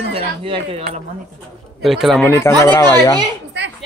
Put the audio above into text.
Pero es que la Mónica anda brava ya.